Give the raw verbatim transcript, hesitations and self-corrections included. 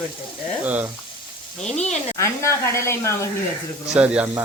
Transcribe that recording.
விட்டுட்டு ஆ. இனி என்ன, அண்ணா கடலை மாவு வச்சிருக்கிறோம். சரி அண்ணா.